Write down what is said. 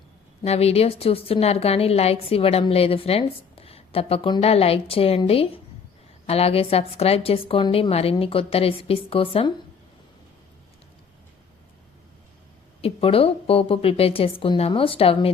నా వీడియోస్ చూస్తున్నారు కానీ లైక్స్ ఇవ్వడం లేదు ఫ్రెండ్స్, తప్పకుండా లైక్ చేయండి. అలాగే సబ్స్క్రైబ్ చేసుకోండి మరిన్ని కొత్త రెసిపీస్ కోసం. ఇప్పుడు పోపు ప్రిపేర్ చేసుకుందాము. స్టవ్ మీద